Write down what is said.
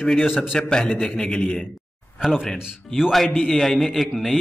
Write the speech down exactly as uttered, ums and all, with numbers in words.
Video सबसे पहले देखने के लिए। Hello friends, U I D A I ने एक नई।